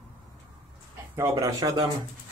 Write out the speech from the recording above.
Dobra, siadam.